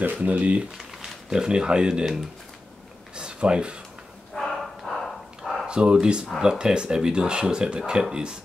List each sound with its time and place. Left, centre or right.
0.0 s speech: right
1.0 s speech: centre
3.2 s a sound: centre
4.4 s dog: centre
5.7 s speech: centre